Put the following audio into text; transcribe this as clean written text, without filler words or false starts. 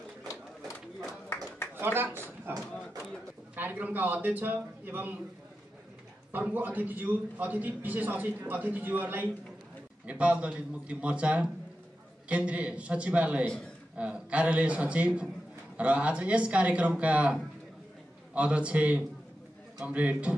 सरदार कार्यक्रमका अध्यक्ष एवं प्रमुख अतिथिज्यू, अतिथि विशेष अतिथिज्यूहरूलाई नेपाल दलित मुक्ति मोर्चा केन्द्रीय सचिवालय कार्यालय सचिव र आज यस कार्यक्रमका अध्यक्ष कमरेड।